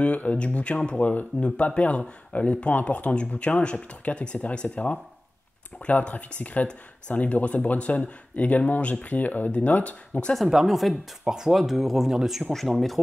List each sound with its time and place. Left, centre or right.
0.0 s speech: left
10.3 s speech: centre
11.5 s speech: centre